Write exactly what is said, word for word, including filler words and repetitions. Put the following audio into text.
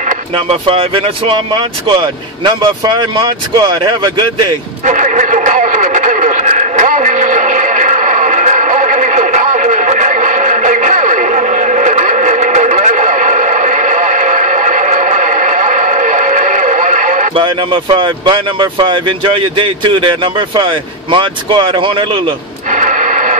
Number five in the Swarm Mod Squad. Number five Mod Squad. Have a good day. I'm gonna take me some possum and potatoes. Go get some. I'm gonna get me some possum and potatoes. Hey, Terry, the, the glass house. Bye, number five. Bye, number five. Enjoy your day too there, number five. Mod Squad, Honolulu.